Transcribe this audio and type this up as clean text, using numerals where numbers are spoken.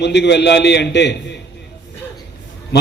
ముందుకు వెళ్ళాలి అంటే.